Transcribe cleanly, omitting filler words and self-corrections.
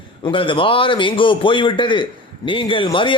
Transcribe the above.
உங்களது மானம் எங்கோ போய்விட்டது. நீங்கள் மரியாதை.